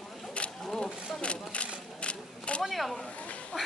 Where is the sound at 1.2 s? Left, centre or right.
Left.